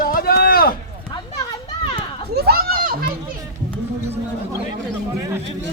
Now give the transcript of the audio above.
가자! 간다 간다. 조성우 화이팅!